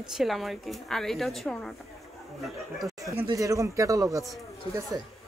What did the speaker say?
ছিলাম আর কি। আর এটা হচ্ছে ওনাটা। কিন্তু যেরকম ক্যাটালগ আছে, ঠিক আছে।